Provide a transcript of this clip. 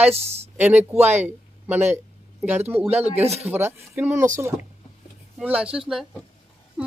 এনেকুৱাই মানে গাড়ীটো মই ওলালো গেৰেজৰ পৰা, কিন্তু মই নচলাওঁ, মোৰ লাইচেঞ্চ নাই।